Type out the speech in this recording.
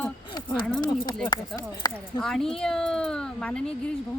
आणून घेतले खतं. आणि माननीय गिरीश भाऊ.